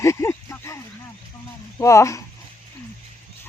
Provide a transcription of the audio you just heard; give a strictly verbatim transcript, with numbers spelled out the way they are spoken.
มักลงเล่นน้ำตรงนั้น บ่